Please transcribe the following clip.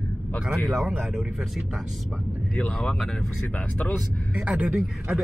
Karena di Lawang nggak ada universitas, Pak. Di Lawang nggak ada universitas. Terus Ada ding, ada.